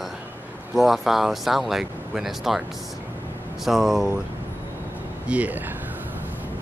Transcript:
Blow-off valve sound like when it starts. So yeah.